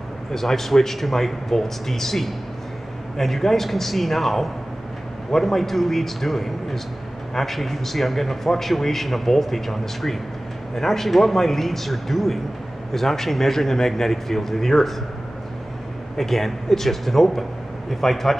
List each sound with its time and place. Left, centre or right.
0.3 s a man's voice: centre
16.2 s a man's voice: centre